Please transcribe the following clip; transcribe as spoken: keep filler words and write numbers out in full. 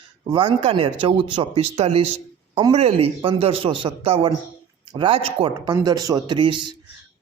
વાંકાનેર ચૌદસો પિસ્તાલીસ, અમરેલી પંદરસો સત્તાવન, રાજકોટ પંદરસો ત્રીસ.